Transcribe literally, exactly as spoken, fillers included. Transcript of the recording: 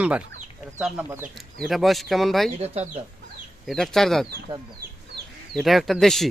Number. এটা চার number দেখেন। এটা বয়স কেমন ভাই? এটা চার দাঁত। এটা চার দাঁত। চার দাঁত। এটা একটা দেশি।